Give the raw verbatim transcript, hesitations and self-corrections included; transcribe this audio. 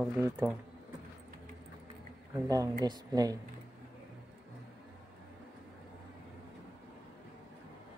Dito. Walang display.